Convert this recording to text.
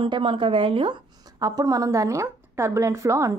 ఉంటే మనకు ఆ వాల్యూ, అప్పుడు మనం దాన్ని టర్బులెంట్ ఫ్లో అంటాం.